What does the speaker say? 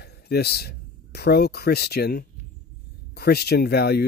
This pro-Christian, Christian values.